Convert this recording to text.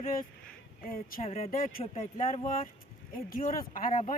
Çevrede köpekler var. Diyoruz araba.